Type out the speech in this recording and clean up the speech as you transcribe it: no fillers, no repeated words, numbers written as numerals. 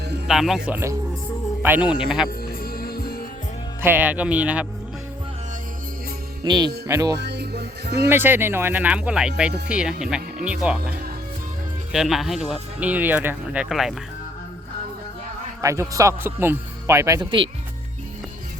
ตามร่องสวนเลย ไปนู่นเห็นไหมครับ แพก็มีนะครับ นี่มาดู มันไม่ใช่น้อยๆนะน้ำก็ไหลไปทุกที่นะเห็นไหมอันนี้ก็ออกนะ เดินมาให้ดูครับนี่เรียวเดียวมันก็ไหลมา ไปทุกซอกทุกมุม ปล่อยไปทุกที่